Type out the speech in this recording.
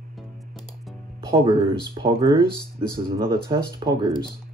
Poggers, poggers. This is another test, poggers.